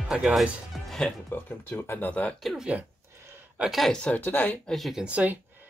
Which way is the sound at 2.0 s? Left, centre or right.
Left.